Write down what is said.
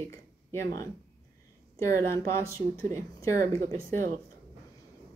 Yeah, man. Terror than pass you today. Terror, big up yourself.